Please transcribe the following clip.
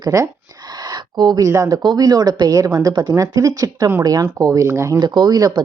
இருக்கிற கோவில் தான். அந்த கோவிலோட பெயர் வந்து பார்த்திங்கன்னா திருச்சிற்றமுடையான் கோவிலுங்க. இந்த கோவிலை